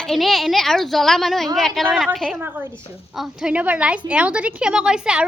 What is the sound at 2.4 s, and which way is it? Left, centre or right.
Speech, right.